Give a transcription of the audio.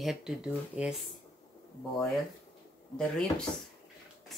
We have to do is boil the ribs.